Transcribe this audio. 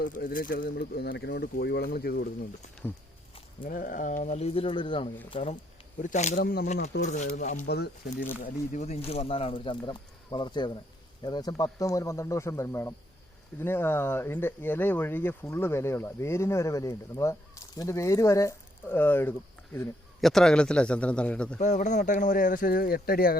ഇതിനെ ചിലത് നമ്മൾ നനയ്ക്കുന്നതുകൊണ്ട് കോഴിവളങ്ങൾ ചെയ്ത് കൊടുക്കുന്നുണ്ട്. അങ്ങനെ നല്ല രീതിയിലുള്ളൊരിതാണ്. കാരണം ഒരു ചന്ദനം നമ്മൾ നട്ടു കൊടുക്കുന്നത് 50 സെൻറ്റിമീറ്റർ അല്ലെങ്കിൽ 20 ഇഞ്ച് വന്നാലാണ് ഒരു ചന്ദനം വളർച്ചയാകുന്നത്. ഏകദേശം 10 മുതൽ 12 വർഷം വരും വേണം ഇതിന്. ഇതിന്റെ ഇല ഒഴികെ ഫുള്ള് വിലയുള്ള വേരിന് വരെ വിലയുണ്ട്. നമ്മൾ ഇതിന്റെ വേര് വരെ എടുക്കും ഇതിന്. എത്ര അകലത്തിലാണ് ചന്ദനം നടേണ്ടത്? ഇപ്പോൾ ഇവിടെ നട്ടേക്കണ ഒരു ഏകദേശം ഒരു 8 അടി.